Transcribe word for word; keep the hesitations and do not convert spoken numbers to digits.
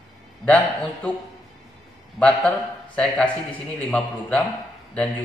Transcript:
Dan untuk butter saya kasih di sini lima puluh gram dan juga